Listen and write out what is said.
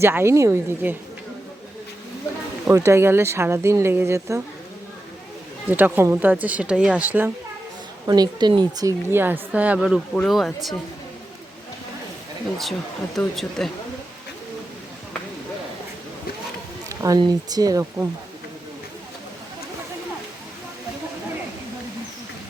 যাইনি ওইদিকে, ওইটায় গেলে সারাদিন লেগে যেত। যেটা ক্ষমতা আছে সেটাই আসলাম। অনেকটা নিচে গিয়ে আসতে হয়, আবার উপরেও আছে। বুঝছো, এত উঁচুতে, আর নিচে এরকম।